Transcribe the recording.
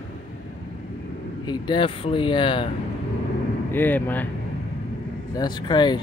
He definitely, yeah, man. That's crazy.